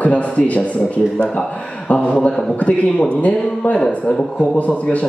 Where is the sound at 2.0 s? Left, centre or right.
Left.